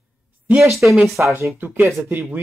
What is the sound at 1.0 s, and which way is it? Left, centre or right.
Speech, centre.